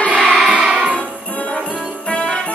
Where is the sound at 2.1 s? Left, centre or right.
Left.